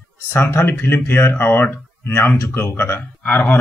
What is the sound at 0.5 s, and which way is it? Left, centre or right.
Speech, left.